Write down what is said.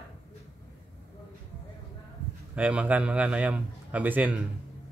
Ayo makan, makan ayam, habisin.